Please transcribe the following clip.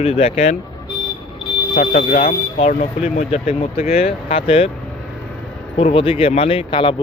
দেখেন, চট্টগ্রাম কর্ণফুলী মইজ্জারটেক মোড় থেকে হাতের পূর্ব দিকে, মানে।